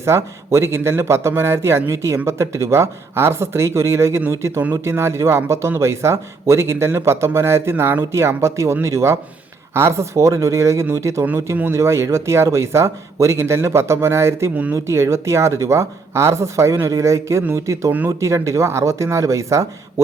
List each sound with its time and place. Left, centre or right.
0.0 s speech: right